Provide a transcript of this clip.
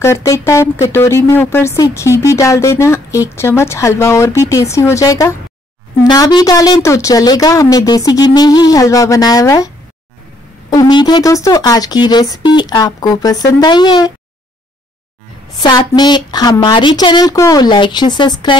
करते टाइम कटोरी में ऊपर से घी भी डाल देना, एक चम्मच, हलवा और भी टेस्टी हो जाएगा। ना भी डालें तो चलेगा, हमने देसी घी में ही हलवा बनाया हुआ है। उम्मीद है दोस्तों आज की रेसिपी आपको पसंद आई है। साथ में हमारे चैनल को like, share, subscribe.